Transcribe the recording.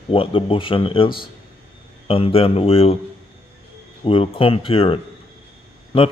What the bushing is, and then we'll compare it. Not